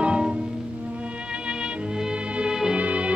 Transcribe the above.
(no speech)